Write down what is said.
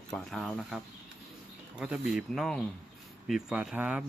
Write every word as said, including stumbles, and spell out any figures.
ฝ่าเท้านะครับ เขาก็จะบีบน่อง บีบฝ่าเท้า